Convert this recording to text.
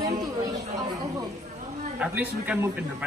Going to reach our home. At least we can move independently.